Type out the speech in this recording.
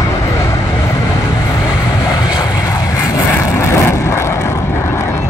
(no speech)